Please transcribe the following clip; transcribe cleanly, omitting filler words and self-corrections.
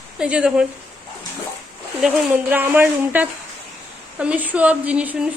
এই যে দেখুন, দেখুন বন্ধুরা, আমার রুমটা আমি সব জিনিস।